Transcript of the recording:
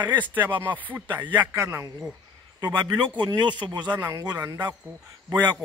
Reste ya bamafuta, yaka nango. To babiloko nyonso boza nango na ndako, boya.